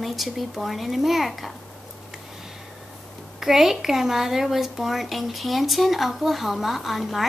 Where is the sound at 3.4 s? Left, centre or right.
Centre.